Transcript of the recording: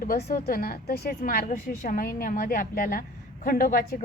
बसवतो ना, तसेच मार्गशीर्ष महिन्यामध्ये आपल्याला खंडोबाचे.